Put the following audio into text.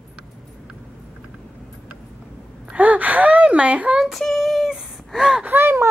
Hi, my hunties. Hi,